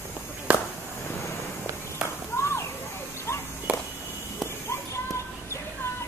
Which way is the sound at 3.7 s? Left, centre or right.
Centre.